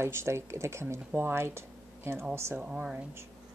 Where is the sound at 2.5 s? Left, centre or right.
Centre.